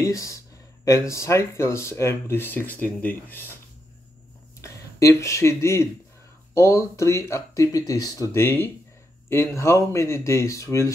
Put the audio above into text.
And cycles every 16 days. If she did all three activities today, in how many days will